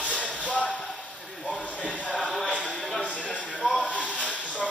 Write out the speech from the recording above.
Obviously, you guys seen this before? So.